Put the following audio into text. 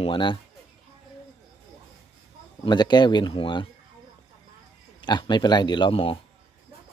หัวนะ มันจะแก้เวียนหัว อ่ะ ไม่เป็นไร เดี๋ยวรอหมอ